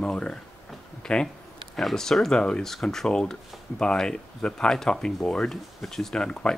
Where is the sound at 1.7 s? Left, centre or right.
Centre.